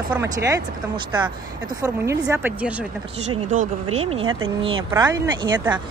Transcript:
Форма теряется, потому что эту форму нельзя поддерживать на протяжении долгого времени. Это неправильно, и это